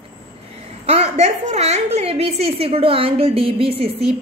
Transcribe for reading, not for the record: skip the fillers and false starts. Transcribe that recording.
Therefore, angle ABC is equal to angle DBC.